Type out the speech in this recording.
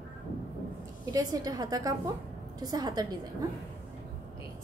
এটা হচ্ছে এটা হাতা কাপড়, এটা হচ্ছে হাতার ডিজাইন। হ্যাঁ।